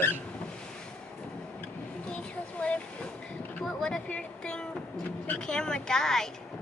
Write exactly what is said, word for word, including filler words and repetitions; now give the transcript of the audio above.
Because what if you, what, what if your thing, your camera died?